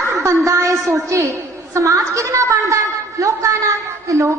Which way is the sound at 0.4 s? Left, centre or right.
Right.